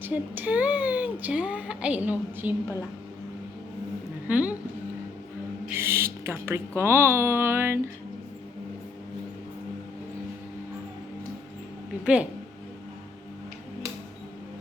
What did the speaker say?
Chatang, ja. Ay, no, gym pala. Shh, Capricorn. Bibe.